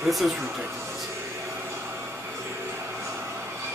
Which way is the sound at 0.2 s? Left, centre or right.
Centre.